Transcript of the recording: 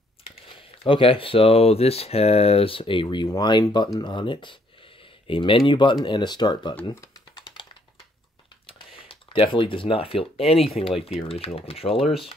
Okay, so this has a rewind button on it, a menu button, and a start button. Definitely does not feel anything like the original controllers.